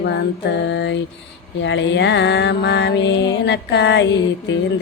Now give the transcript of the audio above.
ಎಳೆಯ ಮಾವಿನಕಾಯಿ ತಿಂದೆ.